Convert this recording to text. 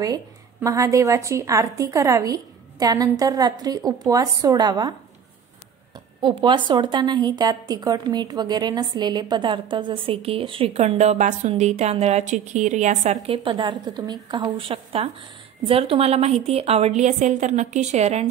महादेवाची आरती करावी. त्यानंतर रात्री उपवास सोडावा. उपवास सोडतानाही त्यात तिखट, मीठ वगैरे नसलेले पदार्थ जसे की श्रीखंड, बासुंदी, तांदळाची खीर यासारखे पदार्थ तुम्ही खाऊ शकता. जर तुम्हाला माहिती आवडली असेल तर नक्की शेअर अँड